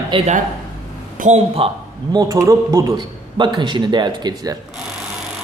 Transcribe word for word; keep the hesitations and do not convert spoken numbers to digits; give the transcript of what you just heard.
Eden pompa motoru budur. Bakın şimdi değerli tüketiciler.